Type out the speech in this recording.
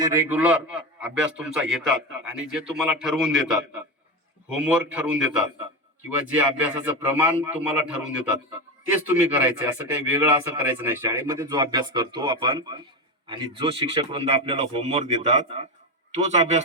Regular अभ्यास तुमचा घेतात आणि जे तुम्हाला ठरवून देतात, होमवर्क ठरवून देतात किंवा जे अभ्यासाचं प्रमाण तुम्हाला ठरवून देतात, तेच तुम्ही करायचे. असं काही वेगळं असं करायचं नाही. शाळेमध्ये जो अभ्यास करतो आपण आणि जो शिक्षक वृंद आपल्याला होमवर्क देतात, तोच अभ्यास.